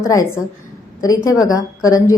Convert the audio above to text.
राहायचं. तर इथे बघा करंजी.